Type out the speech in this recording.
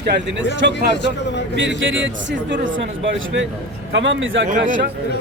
Geldiniz. Çok pardon. Bir geriye siz durursanız Barış Bey. Tamam mıyız arkadaşlar?